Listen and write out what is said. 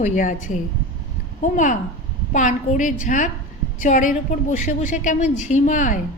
হইয়াছে। ওমা, পানকৌড়ির ঝাঁক চরের ওপর বসে বসে কেমন ঝিমায়।